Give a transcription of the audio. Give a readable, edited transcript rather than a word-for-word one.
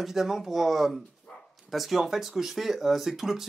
Évidemment, parce que en fait, ce que je fais, c'est que tout le petit